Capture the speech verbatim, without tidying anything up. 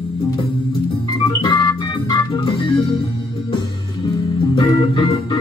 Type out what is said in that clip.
(no speech)